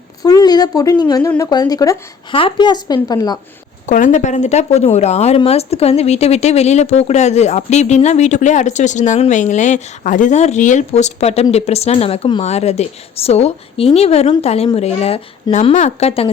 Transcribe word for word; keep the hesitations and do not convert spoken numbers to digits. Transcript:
Full இதை போட்டு நீங்கள் வந்து இன்னும் குழந்தை கூட ஹாப்பியாக ஸ்பெண்ட் பண்ணலாம். குழந்தை பிறந்துட்டா போதும், ஒரு ஆறு மாதத்துக்கு வந்து வீட்டை விட்டே வெளியில் போகக்கூடாது அப்படி இப்படின்லாம் வீட்டுக்குள்ளேயே அடைச்சி வச்சுருந்தாங்கன்னு வைங்களேன், அதுதான் ரியல் போஸ்ட்பார்ட்டம் டிப்ரெஷனாக நமக்கு மாறுறதே. ஸோ இனி வரும் தலைமுறையில் நம்ம அக்கா தங்க.